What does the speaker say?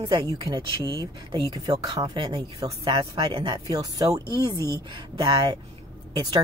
That you can achieve, that you can feel confident, that you can feel satisfied, and that feels so easy that it starts.